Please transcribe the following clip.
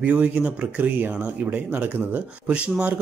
ഉപയോഗിക്കുന്ന പ്രക്രിയയാണ് ഇവിടെ നടക്കുന്നത്. പുരുഷന്മാർക്ക്.